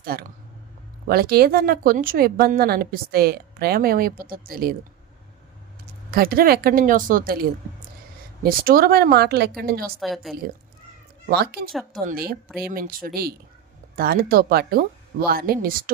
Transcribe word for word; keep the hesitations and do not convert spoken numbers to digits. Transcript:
వాళ్ళకి ఏదన్నా కొంచెం ఇబ్బంది అని అనిపిస్తే ప్రేమ ఏమైపోతుందో తెలియదు, కఠినం ఎక్కడి నుంచి వస్తుందో తెలియదు, నిష్ఠూరమైన మాటలు ఎక్కడి నుంచి వస్తాయో తెలియదు. వాక్యం చెప్తుంది ప్రేమించుడి, దానితో పాటు వారిని నిష్ఠూ.